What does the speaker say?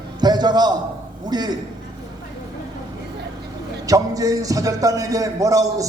대좌가 우리 경제인 사절단에게 뭐라고.